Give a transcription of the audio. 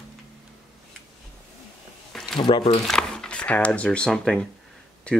Rubber pads or something to